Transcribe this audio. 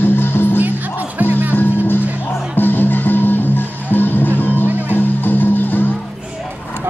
Stand up and turn around. Take a picture. Turn around.